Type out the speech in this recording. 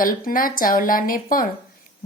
કલ્પના ચાવલાને પણ.